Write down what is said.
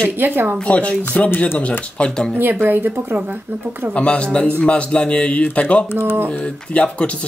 Jak ja mam Chodź, zrobić jedną rzecz. Chodź do mnie. Nie, bo ja idę po krowę. No po krowę. A masz dla niej tego? No. Jabłko czy coś.